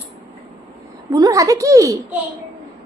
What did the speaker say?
বুনুর হাতে কি?